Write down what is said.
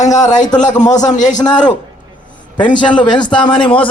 రైతులకు మోసం చేసినారు, పెన్షన్లు పెంచుతామని మోసం.